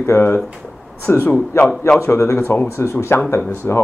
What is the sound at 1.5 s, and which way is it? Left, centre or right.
A man's voice, left.